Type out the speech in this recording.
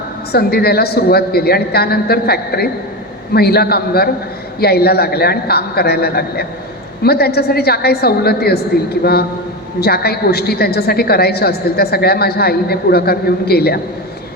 संधी द्यायला सुरुवात केली आणि त्यानंतर फॅक्टरीत महिला कामगार यायला लागल्या आणि काम करायला लागल्या. मग त्यांच्यासाठी ज्या काही सवलती असतील किंवा ज्या काही गोष्टी त्यांच्यासाठी करायच्या असतील, त्या सगळ्या माझ्या आईने पुढाकार घेऊन केल्या.